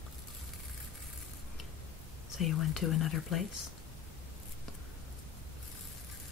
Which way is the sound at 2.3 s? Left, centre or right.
Left.